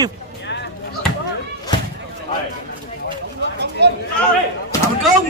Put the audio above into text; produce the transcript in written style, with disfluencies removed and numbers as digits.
Thành công.